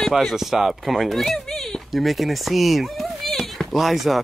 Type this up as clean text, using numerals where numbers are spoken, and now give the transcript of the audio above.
Liza, stop. Come on. What do you mean? You're making a scene. What do you mean? Liza.